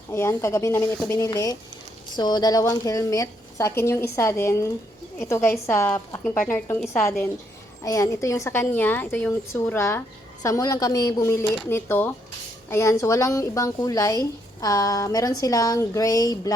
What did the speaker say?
Ayan, kagabi namin ito binili. So, dalawang helmet. Sa akin yung isa din. Ito guys, sa aking partner itong isa din. Ayan, ito yung sa kanya. Ito yung tsura. Sa mall lang kami bumili nito. Ayan, so walang ibang kulay. Meron silang gray, black.